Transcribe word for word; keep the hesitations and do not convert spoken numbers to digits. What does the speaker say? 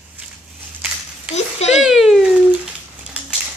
It's fake.